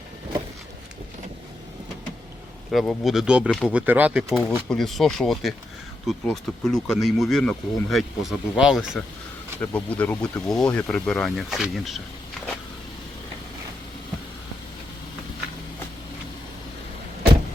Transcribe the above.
Треба буде добре повитирати, повипилісошувати. Тут просто пилюка неймовірна, кругом геть позабивалася. Треба буде робити вологе прибирання, все інше.